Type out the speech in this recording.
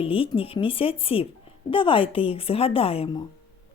Літніх місяців. Давайте їх згадаємо.